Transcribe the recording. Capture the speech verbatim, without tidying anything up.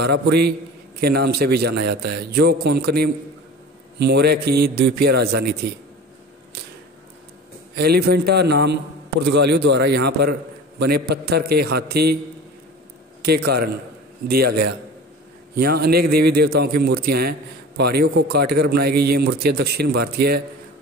घारापुरी के नाम से भी जाना जाता है, जो कोंकणी मौर्य की द्वीपीय राजधानी थी। एलिफेंटा नाम पुर्तगालियों द्वारा यहाँ पर बने पत्थर के हाथी के कारण दिया गया। यहाँ अनेक देवी देवताओं की मूर्तियाँ हैं। पहाड़ियों को काटकर बनाई गई ये मूर्तियाँ दक्षिण भारतीय।